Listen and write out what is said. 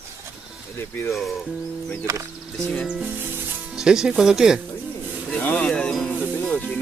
Le pido 20 pesos. Decime. Sí, cuando quiera. La historia de un...